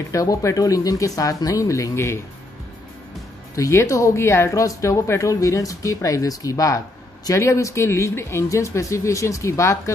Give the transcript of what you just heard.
Turbo petrol engine के साथ नहीं मिलेंगे। तो ये तो होगी अल्ट्रोज़ turbo petrol variants की प्राइसेस की बात। चलिए अब इसके leaked engine specifications की बात।